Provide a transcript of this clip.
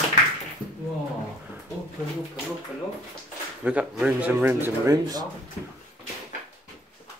Wow. Open, open, open up. We've got rooms and rooms and rooms.